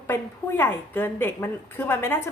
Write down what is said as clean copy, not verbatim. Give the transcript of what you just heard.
เป็นผู้ใหญ่เกินเด็กมันคือมันไม่น่าจะ